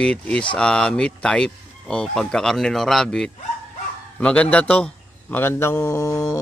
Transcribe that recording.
Is meat type o pagkakarne ng rabbit. Maganda to. Magandang.